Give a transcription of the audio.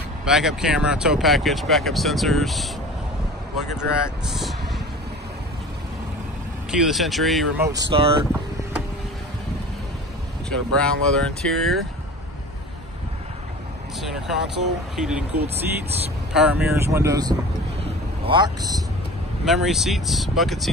Backup camera, tow package, backup sensors, luggage racks, keyless entry, remote start. It's got a brown leather interior, center console, heated and cooled seats, power mirrors, windows, and locks, memory seats, bucket seats.